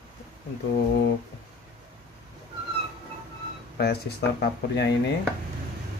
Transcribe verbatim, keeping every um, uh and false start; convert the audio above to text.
Untuk resistor kapurnya ini.